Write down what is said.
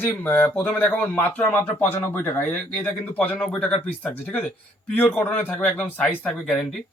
প্রথমে দেখাবো মাত্র আর মাত্র 95 টাকা। এটা কিন্তু 95 টাকার পিস থাকছে, ঠিক আছে? পিওর কটনে থাকবে, একদম সাইজ থাকবে গ্যারেন্টি।